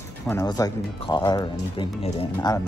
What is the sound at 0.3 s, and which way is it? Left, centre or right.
Speech, centre.